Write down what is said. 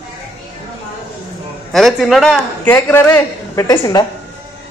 అరే చిన్నడా కేక్ రే పెట్టేసిండా?